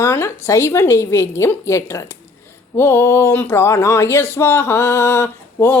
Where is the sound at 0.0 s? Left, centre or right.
Left.